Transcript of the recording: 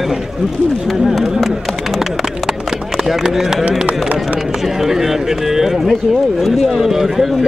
Happy New Year.